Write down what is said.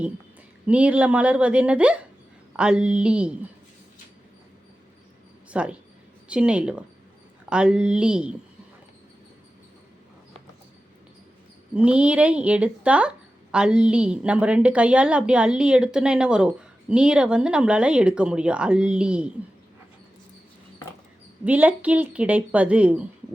நீரில் மலர்வது என்னது? அல்லி. சாரி, சின்ன இல்லு வரும். அல்லி. நீரை எடுத்தா அள்ளி. நம்ம ரெண்டு கையால் அப்படி அள்ளி எடுத்தோன்னா என்ன வரும்? நீரை வந்து நம்மளால் எடுக்க முடியும். அள்ளி. விளக்கில் கிடைப்பது.